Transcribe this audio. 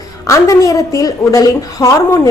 அந்த நேரத்தில் உடலின் ஹார்மோன்